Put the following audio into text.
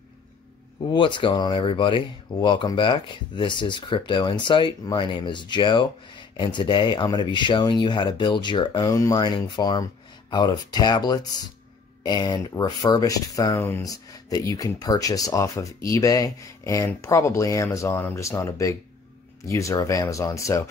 What's going on, everybody? Welcome back. This is Crypto Insight. My name is Joe, and today I'm going to be showing you how to build your own mining farm out of tablets and refurbished phones that you can purchase off of eBay and probably Amazon. I'm just not a big user of Amazon, so